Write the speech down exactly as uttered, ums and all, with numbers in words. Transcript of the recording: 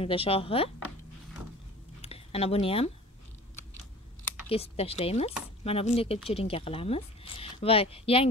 Shoxi. Ana buni ham kesib tashlaymiz. Mana bunday qilib chirinka qilamiz va yangi.